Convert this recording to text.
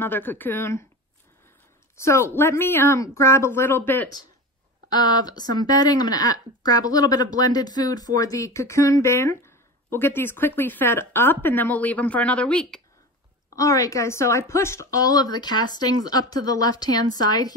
Another cocoon. So let me grab a little bit of some bedding. I'm gonna grab a little bit of blended food for the cocoon bin. We'll get these quickly fed up and then we'll leave them for another week. All right, guys, so I pushed all of the castings up to the left-hand side.